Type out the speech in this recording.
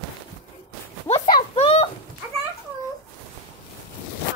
What's up, fool? What's up, fool?